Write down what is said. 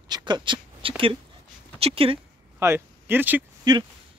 Çık çık çık geri. Çık geri. Hayır. Geri çık. Yürü.